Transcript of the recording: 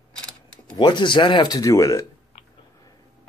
What does that have to do with it?